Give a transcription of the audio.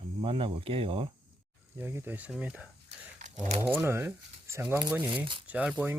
한번 만나볼게요. 여기도 있습니다. 오늘 생강근이 잘 보입니다.